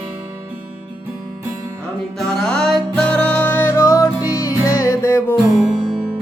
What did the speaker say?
আমি তারায় তারায় রটিয়ে দেব।